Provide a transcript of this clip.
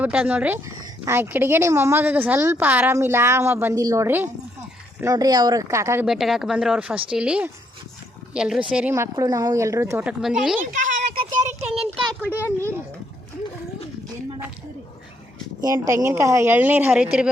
ಬಿಟ್ಟದ ನೋಡ್ರಿ. ಆ ಕಿಡಿಗೇಡಿ ಮೊಮ್ಮಗ ಸ್ವಲ್ಪ ಆರಾಮಿಲ್ಲ, ಅವ ಬಂದಿಲ್ಲ ನೋಡ್ರಿ. ನೋಡ್ರಿ, ಅವ್ರ ಕಾಕಾಗ ಬೆಟ್ಟಗಾಕ ಬಂದ್ರು ಅವ್ರು ಫಸ್ಟ್. ಇಲ್ಲಿ ಎಲ್ಲರೂ ಸೇರಿ ಮಕ್ಕಳು ನಾವು ಎಲ್ಲರೂ ತೋಟಕ್ಕೆ ಬಂದೀವಿ. ತೆಂಗಿನಕಾಯಿ ಕುಡಿಯೋ ನೀರು. ಏನು ತೆಂಗಿನಕಾಯಿ ಎಳ್ನೀರು ಹರಿತಿರ್ಬೇಕು.